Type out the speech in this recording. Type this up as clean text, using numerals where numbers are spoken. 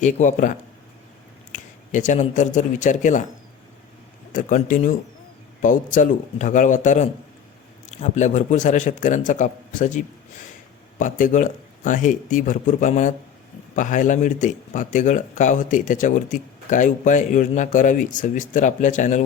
1 वापरा. याच्यानंतर जर विचार केला तर कंटिन्यू पाऊस चालू, ढगाळ वातावरण, आपल्या भरपूर साऱ्या शेतकऱ्यांचा कापसाची पातेगळ आहे ती भरपूर प्रमाणात पाहायला मिळते. पातेगळ का होते, त्याच्यावरती काय उपाययोजना करावी, सविस्तर आपल्या चॅनल.